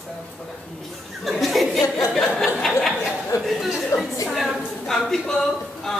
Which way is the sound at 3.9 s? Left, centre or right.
Left.